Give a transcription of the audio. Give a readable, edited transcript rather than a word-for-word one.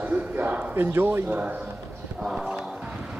Enjoy!